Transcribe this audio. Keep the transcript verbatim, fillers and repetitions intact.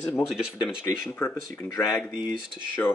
This is mostly just for demonstration purpose. You can drag these to show